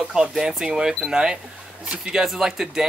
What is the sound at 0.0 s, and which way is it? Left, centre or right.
Speech, centre.